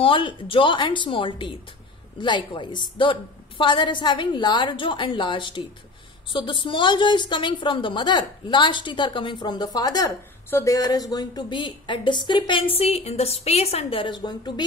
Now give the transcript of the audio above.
Jaw and small teeth. Likewise, the father is having large jaw and large teeth. So the small jaw is coming from the mother, large teeth are coming from the father. So there is going to be a discrepancy in the space and there is going to be